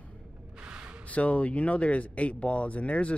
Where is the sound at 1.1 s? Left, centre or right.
Left.